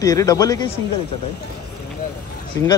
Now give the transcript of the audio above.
ते रे डबल आहे काही सिंगल आहे चटाई? सिंगल.